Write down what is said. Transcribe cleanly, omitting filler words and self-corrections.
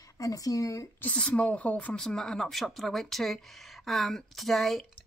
And a few, just a small haul from an op shop that I went to today.